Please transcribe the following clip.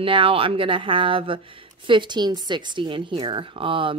Now I'm going to have 1560 in here.